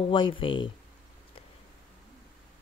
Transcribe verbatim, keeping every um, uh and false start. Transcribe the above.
Quay về.